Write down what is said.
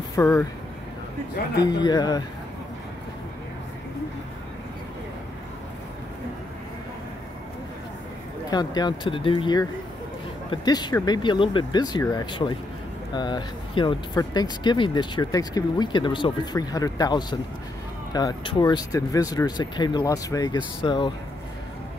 For the countdown to the new year. But this year may be a little bit busier, actually. You know, for Thanksgiving this year, Thanksgiving weekend, there was over 300,000 tourists and visitors that came to Las Vegas. So